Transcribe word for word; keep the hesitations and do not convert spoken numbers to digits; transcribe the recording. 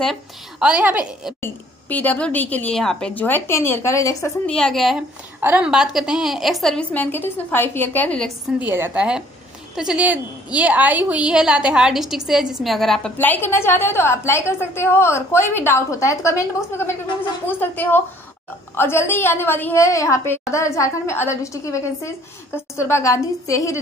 है। और यहाँ पे P W D के लिए यहाँ पे जो है टेन ईयर का रिलैक्सेशन दिया गया है। और हम बात करते हैं ex service man के, तो इसमें फाइव ईयर का रिलैक्सेशन दिया जाता है। तो चलिए, ये आई हुई है लातेहार डिस्ट्रिक्ट से, जिसमें अगर आप अप्लाई करना चाहते हो तो अप्लाई कर सकते हो। अगर कोई भी डाउट होता है तो कमेंट बॉक्स में कमेंट करके मुझसे पूछ सकते हो। और जल्दी ही आने वाली है यहाँ पे अदर झारखंड में अदर डिस्ट्रिक्ट की वैकेंसीज कस्तूरबा गांधी से ही।